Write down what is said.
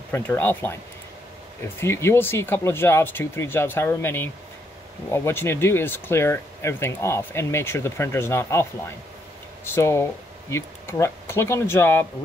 Printer offline. If you will see a couple of jobs, 2, 3 jobs, however many. What you need to do is clear everything off and make sure the printer is not offline. So you click on the job,